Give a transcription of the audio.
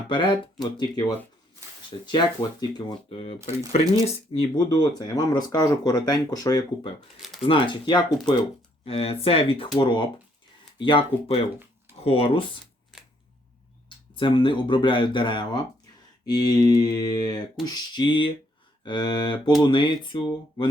Наперед, от тільки от ще чек, от тільки от приніс і буду це. Я вам розкажу коротенько, що я купив. Значить, я купив це від хвороб. Я купив Хорус. Це ми обробляю дерева і кущі, полуницю.